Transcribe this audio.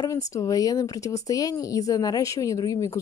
Равенство в военном противостоянии и за наращивание другими.